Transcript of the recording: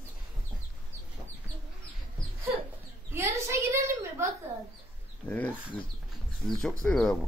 Yarışa girelim mi? Bakın. Evet, sizi çok seviyorlar bu.